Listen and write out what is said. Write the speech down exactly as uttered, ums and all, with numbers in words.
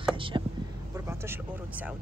خشب ب أربعطاش اورو تسعة.